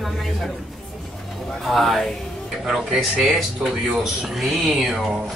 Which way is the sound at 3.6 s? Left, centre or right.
Centre.